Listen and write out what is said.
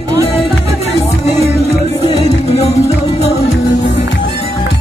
Neredesin? Gözlerim yolda kaldı.